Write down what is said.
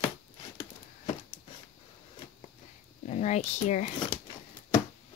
And then right here.